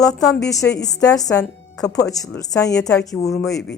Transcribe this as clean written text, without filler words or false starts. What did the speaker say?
Allah'tan bir şey istersen kapı açılır. Sen yeter ki vurmayı bil.